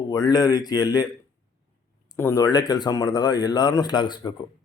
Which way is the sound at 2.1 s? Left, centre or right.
Centre.